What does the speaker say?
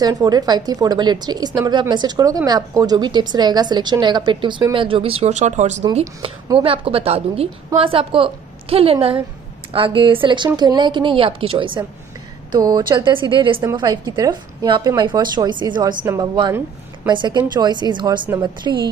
748534883। इस नंबर पे आप मैसेज करोगे, मैं आपको जो भी टिप्स रहेगा, सिलेक्शन रहेगा, पेट टिप्स में मैं जो भी sure shot horse दूंगी वो मैं आपको बता दूंगी, वहाँ से आपको खेल लेना है। आगे सिलेक्शन खेलना है कि नहीं ये आपकी चॉइस है। तो चलते हैं सीधे रेस नंबर 5 की तरफ। यहाँ पे my first choice is horse number 1, my second choice is horse number 3।